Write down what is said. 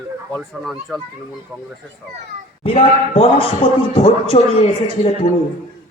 Paulson অঞ্চল তৃণমূল কংগ্রেসের সভাপতি। বিরাট বনস্পতির ধৈর্য নিয়ে এসেছিলে তুমি।